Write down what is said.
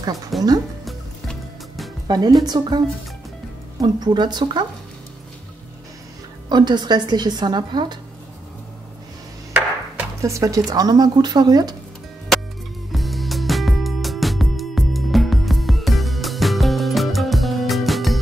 Mascarpone, Vanillezucker und Puderzucker und das restliche Sanapart. Das wird jetzt auch nochmal gut verrührt.